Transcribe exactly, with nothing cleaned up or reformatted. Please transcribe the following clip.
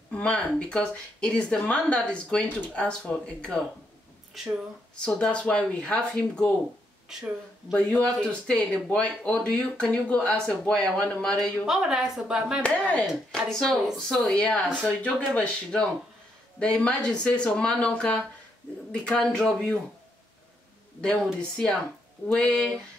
Man, because it is the man that is going to ask for a girl. True. So that's why we have him go. True. But you have to stay, the boy, or do you, can you go ask a boy, "I want to marry you"? What would I ask about my Then, I so, so yeah, so you just give a shidon. They imagine say some man don't come, they can't drop you. Then we see am wey.